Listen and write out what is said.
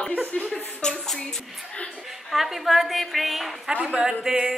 She's so sweet. Happy birthday, Prem. Happy birthday.